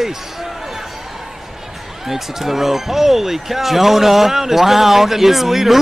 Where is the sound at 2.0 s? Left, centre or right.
Centre.